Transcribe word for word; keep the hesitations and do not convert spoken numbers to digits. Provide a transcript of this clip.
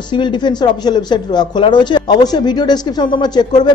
Civil ডিফেন্সের official website খোলা রয়েছে। অবশ্যই ভিডিও ডেসক্রিপশন তোমরা চেক করবে।